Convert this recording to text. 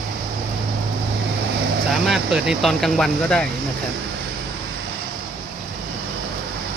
สามารถเปิดในตอนกลางวันก็ได้นะครับ